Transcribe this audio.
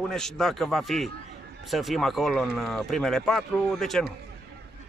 Și dacă va fi să fim acolo în primele patru, de ce nu?